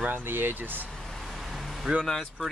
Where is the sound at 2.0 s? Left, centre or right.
Centre.